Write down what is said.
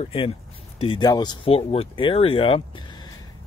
In the Dallas-Fort Worth area.